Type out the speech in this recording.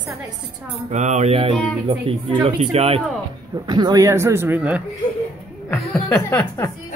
Sat next to Tom. Oh yeah, you lucky guy. Oh yeah, there's loads of room there.